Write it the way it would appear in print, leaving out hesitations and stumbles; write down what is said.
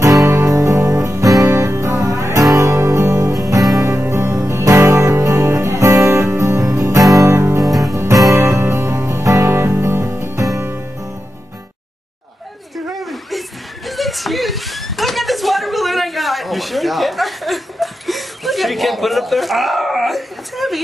It's too heavy. This thing's huge. Look at this water balloon I got. You sure you can't? Sure you can't put it up there? Ah, it's heavy.